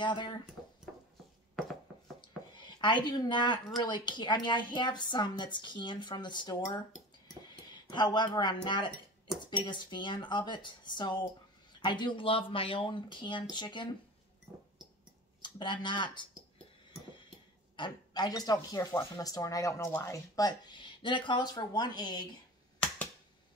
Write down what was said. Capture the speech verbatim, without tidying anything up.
Together. I do not really care. I mean, I have some that's canned from the store. However, I'm not its biggest fan of it. So I do love my own canned chicken, but I'm not, I, I just don't care for it from the store, and I don't know why. But then it calls for one egg.